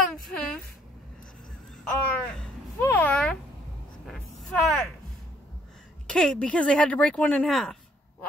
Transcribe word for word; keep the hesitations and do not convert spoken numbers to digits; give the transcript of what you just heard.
One piece are four, five. Okay, because they had to break one in half.